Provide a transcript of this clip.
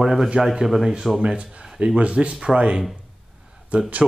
Wherever Jacob and Esau met, it was this praying that took